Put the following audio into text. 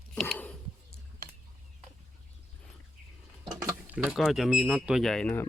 แล้วก็จะมีน็อตตัวใหญ่นะครับ